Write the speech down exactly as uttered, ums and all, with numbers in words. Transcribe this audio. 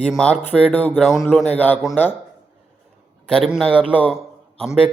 ఈ మార్క్ఫెడ్ గ్రౌండ్లోనే కాకుండా కరీంనగర్లో అంబేద్కర్.